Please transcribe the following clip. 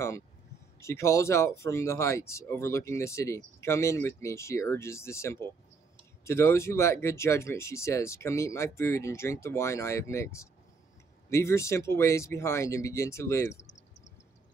Come. She calls out from the heights overlooking the city. Come in with me, she urges the simple. To those who lack good judgment, she says, come eat my food and drink the wine I have mixed. Leave your simple ways behind and begin to live.